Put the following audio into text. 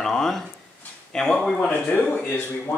On. And what we want to do is we want